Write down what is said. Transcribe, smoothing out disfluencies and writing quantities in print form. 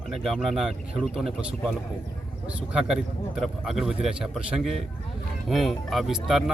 અને ગામડાના ખેડૂતો અને પશુપાલકો સુખાકારી તરફ આગળ વધી રહ્યા છે. આ પ્રસંગે હું આ વિસ્તારના